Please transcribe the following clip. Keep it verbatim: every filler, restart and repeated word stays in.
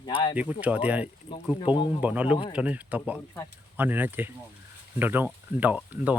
Để cũng cho thì cứ bông bỏ nó lúc cho nên tao bỏ anh này nó chế đỏ đỏ đỏ đỏ.